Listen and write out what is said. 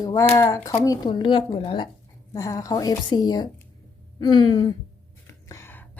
ว่าเขามีตัวเลือกอยู่แล้วแหละนะคะเขา FC เยอะ